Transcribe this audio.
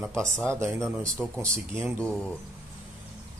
Passada, ainda não estou conseguindo.